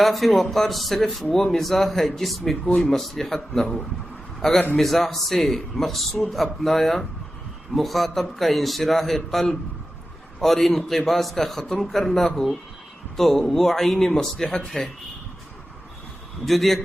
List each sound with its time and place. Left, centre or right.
0.0 s a man's voice: centre
16.5 s a man's voice: centre